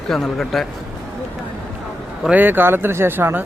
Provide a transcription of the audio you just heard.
ഒക്കെ നൽകട്ടെ. കുറേ കാലത്തിന് ശേഷമാണ്.